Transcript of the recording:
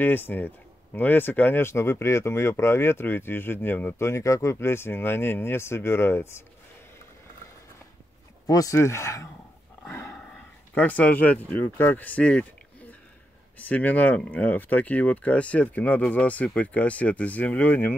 Плеснеет. Но если, конечно, вы при этом ее проветриваете ежедневно, то никакой плесени на ней не собирается. После, как сажать, как сеять семена в такие вот кассетки, надо засыпать кассеты землей.